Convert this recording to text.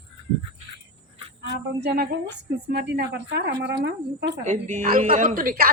আবার জানা গো উসকুস মাটি না আবার সারা মারা না জুতা সারা। এডি।